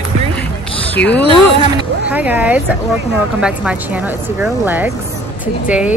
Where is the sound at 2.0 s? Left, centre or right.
Centre.